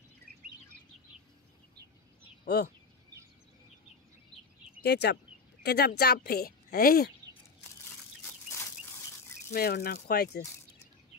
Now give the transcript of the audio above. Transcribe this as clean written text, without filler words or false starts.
哦，Kecap, kecap cabe，哎，没有拿筷子。